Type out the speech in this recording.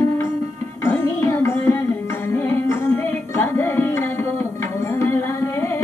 पनिया भरन जाने नंदे कागरिया को फोड़न लागे।